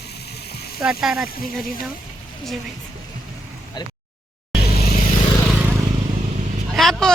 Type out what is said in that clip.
So आता रात्री घरी जाऊन जेवायचं. हा.